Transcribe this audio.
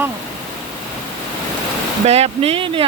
แบบนี้เนี่ย